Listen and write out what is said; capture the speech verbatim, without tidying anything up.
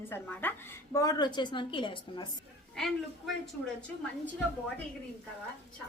అనమాట. బార్డర్ వచ్చేసి మనకి ఇలా వస్తున్నారు. And look wise చూడొచ్చు, మంచిగా bottle green colour.